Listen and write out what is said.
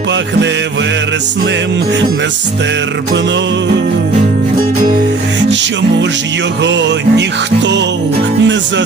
Пахне вереснем нестерпно. Чому ж його ніхто не за